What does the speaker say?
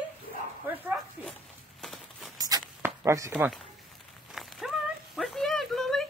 Where's Roxy? Roxy, come on. Come on. Where's the egg, Lily?